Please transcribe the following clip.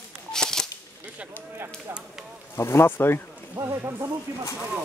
Na 12.